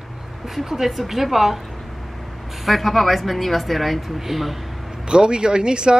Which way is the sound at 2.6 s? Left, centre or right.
Centre.